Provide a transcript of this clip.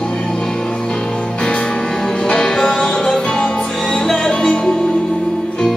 Pas peur d'affronter la vie.